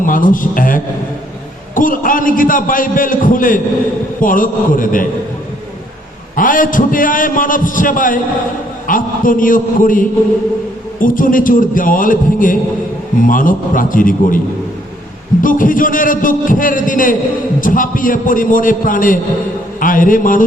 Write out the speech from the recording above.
মানুষ এক। কুরআন গীতা বাইবেল খুলে পরখ করে দেয়। আয় ছুটে আয় মানব সেবায় আত্মনিয়োগ করি, উঁচু নিচুর দেওয়াল ভেঙে মানব প্রাচীর গড়ি। দুঃখীজনের দুঃখের দিনে ঝাঁপিয়ে পড়ি মনে প্রাণে, আয়রে মানুষ।